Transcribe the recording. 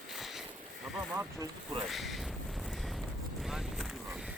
Tamam abi, çözdük burayı. Burayı çözdük abi.